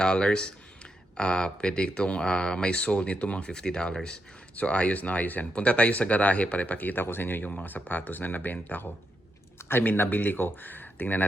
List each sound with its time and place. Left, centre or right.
0.0 s speech: centre
4.5 s speech: left
9.6 s speech: left